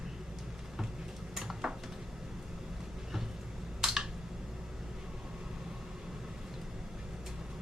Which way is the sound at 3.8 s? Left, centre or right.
Centre.